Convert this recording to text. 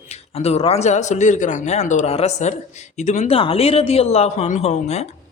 அந்த ஒரு ராஜா சொல்லியிருக்கிறாங்க, அந்த ஒரு அரசர், இது வந்து அலி ரலியல்லாஹு அன்ஹு அவங்க.